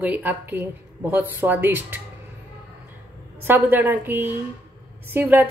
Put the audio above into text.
गई आपकी बहुत स्वादिष्ट साबूदाना की शिवरात्रि।